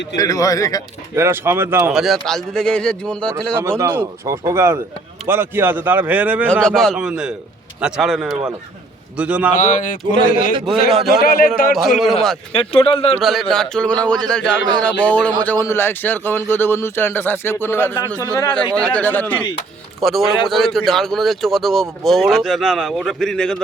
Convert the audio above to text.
এটা সমেত দাম। আচ্ছা, তালদি থেকে এসে জীবন দার ছেলে বন্ধু। সমেত দাম, সোগা আছে। বলো কি আছে, দাঁড়া ভেঙে নেবে না দাঁড় দাদা বল। সমেত নেবে না ছাড়ে নেবে বলো? দুজন আছে। টোটালের দাঁড় চলবে না। ভালো ভালো মাছ। এর টোটাল দাঁড় টোটালে ডাঁট চলবে না বলছে, তাহলে ডাঁট ভেঙে না। বড় বড় মোচা বন্ধু, like share comment করে দেবো বন্ধু, চ্যানেলটা সাবস্ক্রাইব করে নেবে। এত সুন্দর সুন্দর মোচা তোমাদেরকে দেখাচ্ছি। কত বড় মোচা দেখছো, ডাঁড়গুলো দেখছো কত বড় বড়। আচ্ছা, না না, ওটা ফ্রি নেই।